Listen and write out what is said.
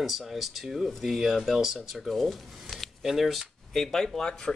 And size 2 of the Bell SensorGold. And there's a bite block for